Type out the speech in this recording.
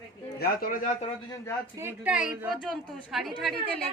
যা তোরা, যা তোরা দুজন যা। কেকটা এই পর্যন্ত শাড়ি ঠাড়িতে।